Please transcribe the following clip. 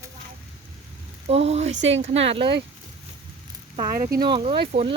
โอ้ยเซ็งขนาดเลย ตายแล้วพี่น้องเอ้ยฝน